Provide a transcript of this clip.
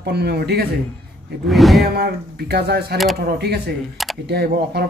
Memory, ঠিক আছে। এইটো এনেই আমাৰ বিকা যায় 18.5, ঠিক আছে। এতিয়া এইবোৰ অফাৰত।